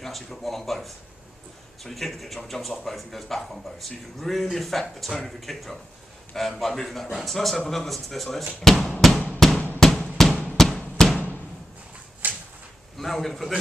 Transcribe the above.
Can actually put one on both. So when you kick the kick drum, it jumps off both and goes back on both. So you can really affect the tone of your kick drum by moving that around. So let's have another listen to this on this. Now we're going to put this